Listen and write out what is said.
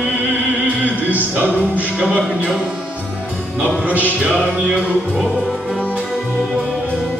И старушка махнет на прощание рукой.